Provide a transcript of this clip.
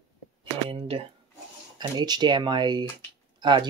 And an HDMI,